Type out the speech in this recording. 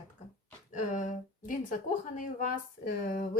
Він закоханий у вас, ви.